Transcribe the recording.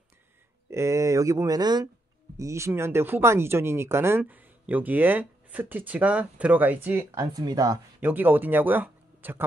여기 보면은 20년대 후반 이전이니까는 여기에 스티치가 들어가 있지 않습니다. 여기가 어디냐고요?